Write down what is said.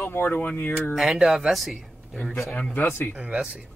Gilmore to 1 year. And Vesey. And Vesey. And Vesey.